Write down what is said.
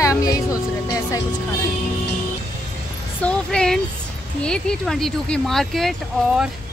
हम यही सोच रहे थे, ऐसा ही कुछ खाना है। सो फ्रेंड्स, ये थी 22 की मार्केट और।